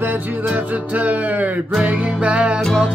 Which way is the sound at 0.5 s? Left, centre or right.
Right.